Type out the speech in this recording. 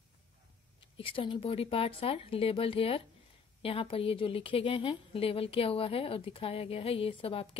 External body parts are labelled here. यहाँ पर ये जो लिखे गए हैं, लेबल किया हुआ है और दिखाया गया है, ये सब आपके।